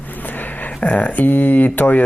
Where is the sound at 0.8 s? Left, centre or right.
Left.